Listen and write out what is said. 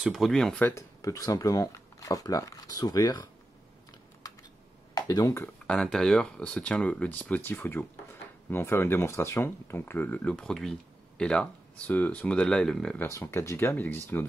Ce produit en fait peut tout simplement, hop là, s'ouvrir et donc à l'intérieur se tient le dispositif audio. Nous allons faire une démonstration. Donc le produit est là. Ce modèle-là est la version 4 Go, mais il existe une autre.